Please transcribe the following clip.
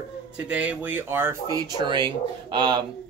Today we are featuring